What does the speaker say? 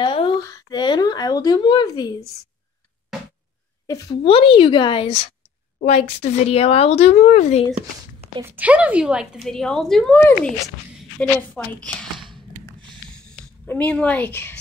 Then I will do more of these. If one of you guys likes the video, I will do more of these. If 10 of you like the video, I'll do more of these. And if, like, I mean, like,